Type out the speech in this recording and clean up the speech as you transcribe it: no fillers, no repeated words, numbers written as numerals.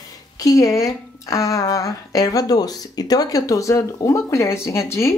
Que é a erva doce. Então, aqui eu tô usando uma colherzinha de